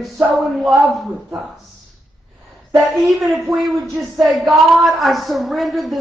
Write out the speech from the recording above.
So in love with us that even if we would just say, God, I surrender this.